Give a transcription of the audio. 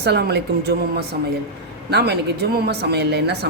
அஸ்ஸலாமு அலைக்கும். ஜும்மா சமையல். நாம் இன்றைக்கி ஜும்மா சமையலில் என்ன